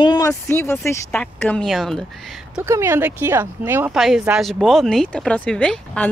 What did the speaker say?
Como assim você está caminhando? Tô caminhando aqui, ó, nem uma paisagem bonita pra se ver. A